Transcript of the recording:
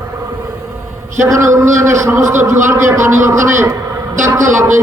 সেখানে উন্নয়নের সমস্ত জোয়ার গিয়ে পানি ওখানে ধাক্কা লাগবে।